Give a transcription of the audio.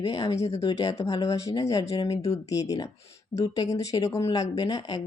আমি যেহেতু দইটা এত ভালোবাসি না, যার জন্য আমি দুধ দিয়ে দিলাম। দুধটা কিন্তু সেরকম লাগবে না।